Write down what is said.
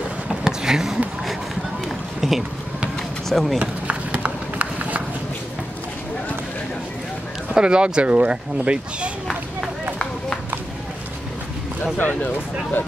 That's mean. So mean. A lot of dogs everywhere on the beach. That's how I know that.